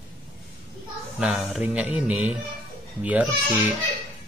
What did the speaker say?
Nah, ringnya ini biar si